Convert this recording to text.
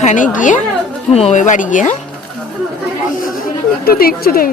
ওখানে গিয়ে ঘুমোবে, বাড়ি গিয়ে। হ্যাঁ, তো দেখছো তো।